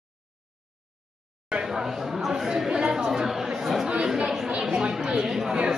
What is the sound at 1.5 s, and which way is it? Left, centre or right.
Speech, right.